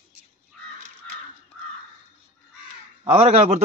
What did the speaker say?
அவரைக்காய் பொறுத்த.